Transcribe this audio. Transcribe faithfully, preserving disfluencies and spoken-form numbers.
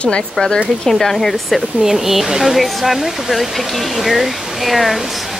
Nice brother. He came down here to sit with me and eat. Okay, so I'm like a really picky eater, and